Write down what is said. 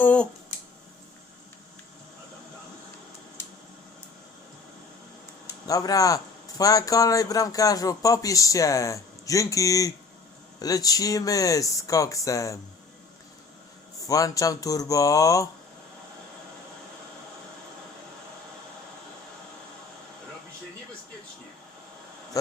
Dobra, twoja kolej, bramkarzu, popisz się. Dzięki. Lecimy z koksem. Włączam turbo. Robi się niebezpiecznie.